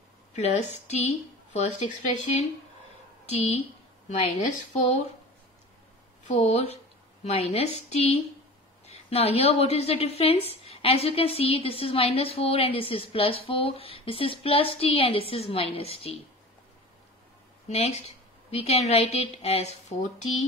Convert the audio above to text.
plus t, first expression, t minus 4, 4 minus t. Now here what is the difference? As you can see, this is minus 4 and this is plus 4, this is plus t and this is minus t. Next, we can write it as 4t.